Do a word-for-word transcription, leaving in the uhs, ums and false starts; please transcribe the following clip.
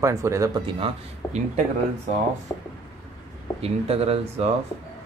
Point four எதை பற்றினா integrals of integrals of.